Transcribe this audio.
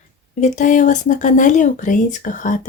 Вітаю вас на каналі Українська хата.